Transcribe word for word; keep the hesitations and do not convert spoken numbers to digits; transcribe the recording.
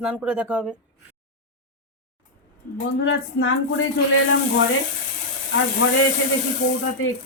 স্নান করে দেখা হবে। বন্ধুরা, স্নান করে চলে এলাম ঘরে। আর ঘরে এসে দেখি কৌটাতে।